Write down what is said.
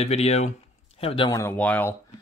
Video. Haven't done one in a while.